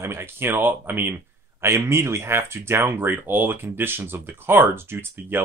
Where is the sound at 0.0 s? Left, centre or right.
Right.